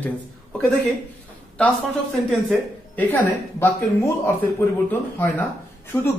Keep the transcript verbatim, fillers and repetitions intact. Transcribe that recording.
ওকে, দেখি transformation of সেন্টেন্সে এখানে বাক্যের মূল অর্থের পরিবর্তন হয় না, শুধু।